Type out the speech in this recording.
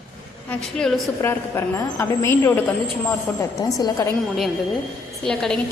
Actually எவ்வளோ சூப்பராக இருக்குது பாருங்கள். அப்படியே மெயின் ரோடுக்கு வந்து சும்மா ஒரு ஃபோட்டோ எடுத்தேன். சில கடைங்க மூடி இருந்தது, சில கடைங்க.